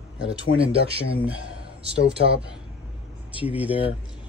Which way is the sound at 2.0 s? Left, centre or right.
Right.